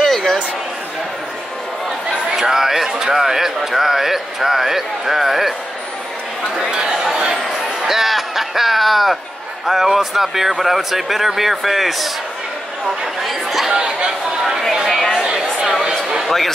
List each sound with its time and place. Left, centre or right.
0.0 s a sound: centre
2.3 s speech: centre
6.5 s speech: centre
13.7 s speech: centre
14.9 s speech: centre
15.2 s speech: centre